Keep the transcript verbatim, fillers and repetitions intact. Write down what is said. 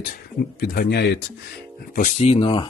Підганяють постійно.